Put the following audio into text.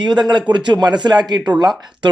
ജീവിതങ്ങളെക്കുറിച്ച് മനസ്സിലാക്കിയിട്ടുള്ള.